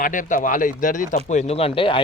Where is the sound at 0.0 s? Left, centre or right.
Left.